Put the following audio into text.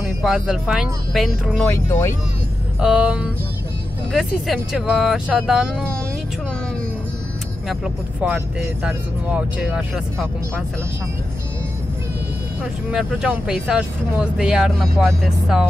Unui puzzle fain pentru noi doi. Găsisem ceva așa, dar nu, niciunul nu mi-a plăcut foarte tare. Să nu, wow, ce aș vrea să fac un puzzle așa. Nu știu, mi-ar plăcea un peisaj frumos de iarnă, poate, sau.